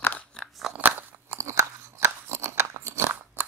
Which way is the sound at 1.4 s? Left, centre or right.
Right.